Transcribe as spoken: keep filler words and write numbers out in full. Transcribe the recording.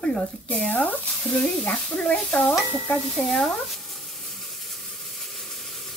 넣어줄게요. 불을 약불로 해서 볶아주세요.